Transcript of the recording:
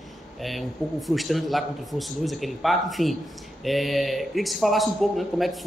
Um pouco frustrante lá contra o Força Luz, aquele empate, enfim. Queria que você falasse um pouco, né, como é que